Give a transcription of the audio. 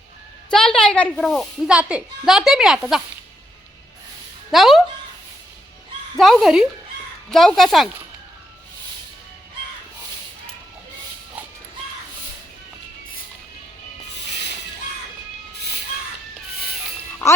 चल टायगर इकडं. हो, मी जाते, जाते मी आता. जा, जाऊ जाऊ घरी जाऊ का सांग.